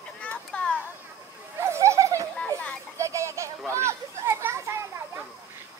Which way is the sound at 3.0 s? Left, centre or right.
Right.